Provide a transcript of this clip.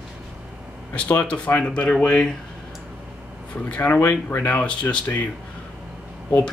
I still have to find a better way for the counterweight. Right now it's just a old